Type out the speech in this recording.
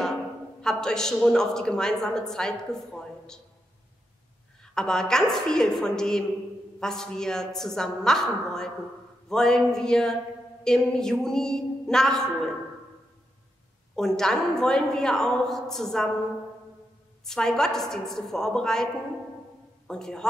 Habt euch schon auf die gemeinsame Zeit gefreut. Aber ganz viel von dem, was wir zusammen machen wollten, wollen wir im Juni nachholen. Und dann wollen wir auch zusammen zwei Gottesdienste vorbereiten und wir